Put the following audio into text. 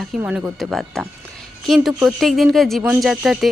মনে করতে পারতাম। কিন্তু প্রত্যেক দিনকার জীবনযাত্রাতে।